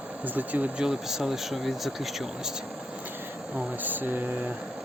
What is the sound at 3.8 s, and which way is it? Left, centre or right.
Speech, right.